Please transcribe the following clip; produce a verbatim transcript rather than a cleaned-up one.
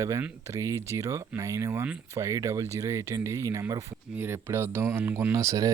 Seven three zero nine one five double zero eight అండి ఈ number. మీరు ఎప్పుడు వద్దాం అనుకున్నా సరే.